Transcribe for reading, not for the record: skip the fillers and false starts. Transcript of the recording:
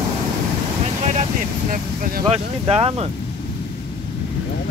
Mas não vai dar tempo, se nós for fazer a Lógico que dá, mano.